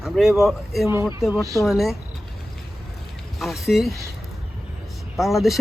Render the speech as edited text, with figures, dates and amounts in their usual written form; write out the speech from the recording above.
আমরা এই মুহূর্তে বর্তমানে আছি বাংলাদেশের।